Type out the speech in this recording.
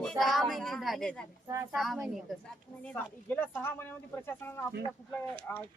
6 महिने झाले, 6 महिने. गेल्या 6 महिन्यामध्ये प्रशासनानं आपल्याला कुठला